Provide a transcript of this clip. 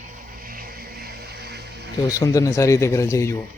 તો સુંદર ને સારી રીતે કરેલ છે એ જુઓ.